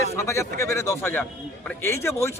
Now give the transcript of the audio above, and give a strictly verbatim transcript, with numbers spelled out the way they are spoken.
সাত হাজার থেকে বেড়ে দশ হাজার, মানে এই যে বৈষম্য।